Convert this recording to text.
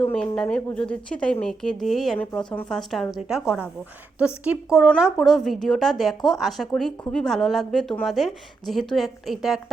মেয়ের নামে পুজো দিচ্ছি, তাই মেয়েকে দিয়েই আমি প্রথম ফার্স্ট আরতিটা করাবো। তো স্কিপ করো না, পুরো ভিডিওটা দেখো, আশা করি খুবই ভালো লাগবে তোমাদের। যেহেতু এটা একটা।